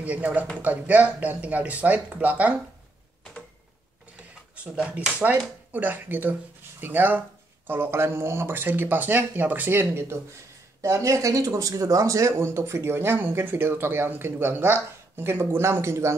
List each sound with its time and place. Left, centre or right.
0.0 s speech: centre
4.6 s speech: centre
10.8 s speech: right